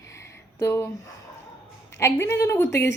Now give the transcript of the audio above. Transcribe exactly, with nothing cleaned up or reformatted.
তো একদিনের জন্য ঘুরতে গেছি।